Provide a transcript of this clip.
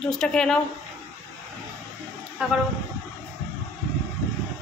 জুসটা খেয়ে নাও। করো।